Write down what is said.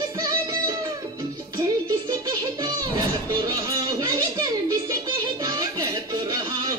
जल्दी से कह दो, कह तो रहा हूँ, अरे जल्दी से कह दो, कह तो रहा।